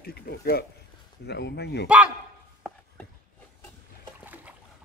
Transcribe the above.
Die knop, ja. Dat is een oude mijn, joh. Bang!